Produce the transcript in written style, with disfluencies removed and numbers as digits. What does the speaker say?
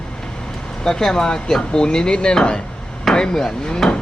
ก็แค่มาเก็บปูนนิดๆหน่อยๆไม่เหมือน